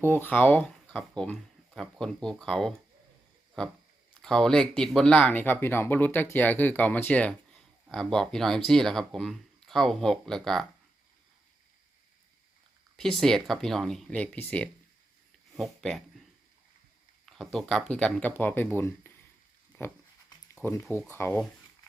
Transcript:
ภูเขาครับผมครับคนภูเขา ครับเขาเลขติดบนล่างนี่ครับพี่น้องบรุษจักเทียคือเก่ามาเชียร์ บอกพี่น้อง FC แหละครับผมเข้า6แล้วก็ พิเศษครับพี่น้องนี่เลขพิเศษ68เขาตัวกลับคือกันก็พอไปบุญ ครับ คนภูเขา